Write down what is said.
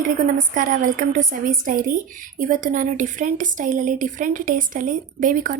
ಎಲ್ರಿಗೂ ನಮಸ್ಕಾರ, welcome to Savi's Diary. ಇವತ್ತು ನಾನು ಡಿಫ್ರೆಂಟ್ ಸ್ಟೈಲಲ್ಲಿ, ಡಿಫ್ರೆಂಟ್ ಟೇಸ್ಟಲ್ಲಿ ಬೇಬಿ ಕಾರ್ನ್.